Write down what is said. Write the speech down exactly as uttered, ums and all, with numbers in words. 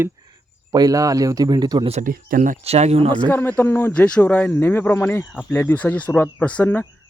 पहिला आले होते भेंडी तोडण्यासाठी, त्यांना चहा घेऊन आलो. नमस्कार मित्रांनो, जय शिवराय. नेहमीप्रमाणे आपल्या दिवसाची सुरुवात प्रसन्न.